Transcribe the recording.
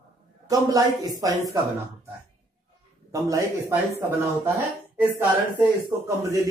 कम like spines का बना होता है, कम लाइक स्पाइंस का बना होता है। इस कारण से इसको कंब जेली।